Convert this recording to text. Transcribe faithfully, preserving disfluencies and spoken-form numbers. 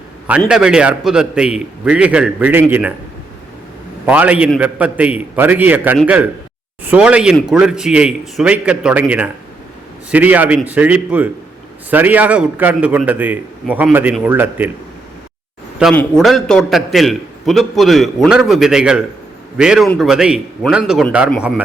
அண்டவெளி அற்புதத்தை விழிகள் விழுங்கின. பாலையின் வெப்பத்தை பருகிய கண்கள் சோலையின் குளிர்ச்சியை சுவைக்கத் தொடங்கின. சிரியாவின் செழிப்பு சரியாக உட்கார்ந்து கொண்டது முகம்மதின் உள்ளத்தில். தம் உடல் தோட்டத்தில் புதுப்புது உணர்வு விதைகள் வேரூன்றுவதை உணர்ந்து கொண்டார் முகம்மது.